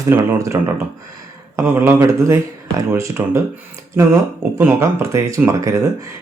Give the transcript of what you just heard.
വെള്ളം എടുത്തിട്ടുണ്ട് കേട്ടോ. അപ്പോൾ വെള്ളമൊക്കെ എടുത്ത് അതിൽ ഒഴിച്ചിട്ടുണ്ട്. പിന്നെ ഒന്ന് ഉപ്പ് നോക്കാം, പ്രത്യേകിച്ച് മറക്കരുത്.